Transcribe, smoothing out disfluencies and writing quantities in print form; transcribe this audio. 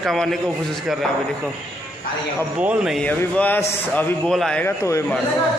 मारने को कोशिश कर रहे हैं अभी देखो। अब बॉल नहीं है अभी, बस अभी बॉल आएगा तो ये मारना।